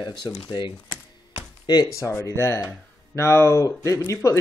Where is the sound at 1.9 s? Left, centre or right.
Left.